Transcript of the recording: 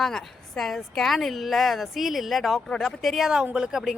Scan இல்லை, அந்த seal இல்லை டாக்டரோட. அப்போ தெரியாதா உங்களுக்கு அப்படிங்க.